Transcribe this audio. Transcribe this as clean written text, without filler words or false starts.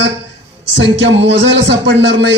संख्या मोजायला सापडणार नाही.